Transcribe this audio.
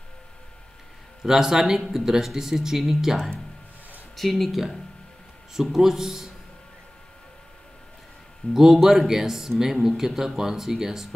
रासायनिक दृष्टि से चीनी क्या है? चीनी क्या है? सुक्रोज। गोबर गैस में मुख्यतः कौन सी गैस?